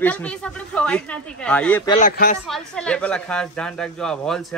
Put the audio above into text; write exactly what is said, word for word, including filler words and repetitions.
Piece આપણે provide નથી કરતા. હા, એ પેલા ખાસ એ પેલા ખાસ ધ્યાન રાખજો, આ હોલસેલ.